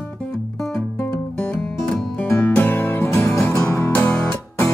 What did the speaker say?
(no speech)